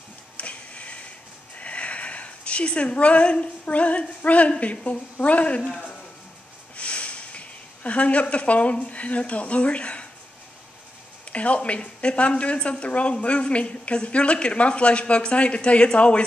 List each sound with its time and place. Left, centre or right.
0.4 s printer: left
1.6 s a woman's voice: left
5.6 s a woman's voice: centre
6.8 s speech: left
11.3 s a woman's voice: left